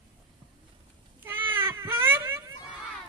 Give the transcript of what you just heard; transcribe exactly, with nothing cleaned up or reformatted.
Sapam.